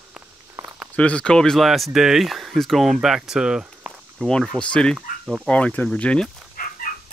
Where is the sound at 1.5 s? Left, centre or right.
Centre.